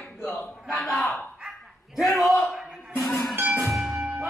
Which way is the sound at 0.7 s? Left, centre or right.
Centre.